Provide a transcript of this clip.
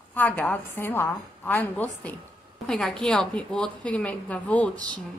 Apagado, sei lá. Ai, não gostei. Vou pegar aqui, ó, o outro pigmento da Vult.